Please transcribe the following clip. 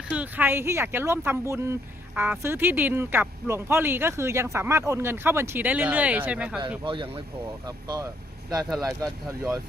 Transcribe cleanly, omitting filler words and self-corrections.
คือใครที่อยากจะร่วมทำบุญ ซื้อที่ดินกับหลวงพ่อลีก็คือยังสามารถโอนเงินเข้าบัญชีได้เรื่อยๆใช่ไหมคะพี่ ได้เพราะยังไม่พอครับ ก็ได้เท่าไรก็ทยอย